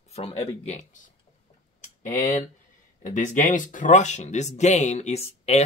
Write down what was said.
From Epic Games. And this game is crushing. This game is